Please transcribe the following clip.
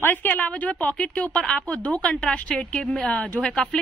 और इसके अलावा जो है पॉकेट के ऊपर आपको दो कंट्रास्ट शेड के जो है कफलिंग।